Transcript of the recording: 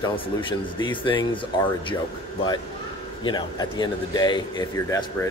Stone Solutions. These things are a joke, but you know, at the end of the day, if you're desperate,